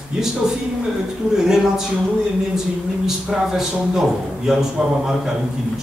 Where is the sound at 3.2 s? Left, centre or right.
Centre.